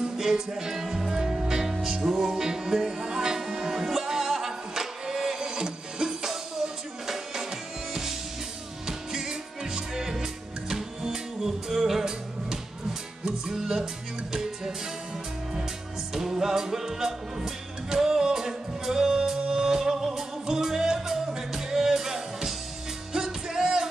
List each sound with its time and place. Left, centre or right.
0.0 s music: centre
1.2 s music: right
1.5 s music: centre
8.8 s music: centre
16.1 s music: centre